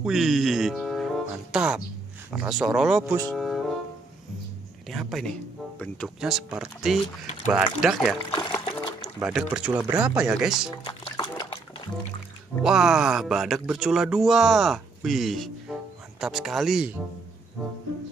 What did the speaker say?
Wih, mantap. Parasaurolophus. Ini apa ini? Bentuknya seperti badak ya. Badak bercula berapa ya guys? Wah, badak bercula 2. Wih, mantap sekali.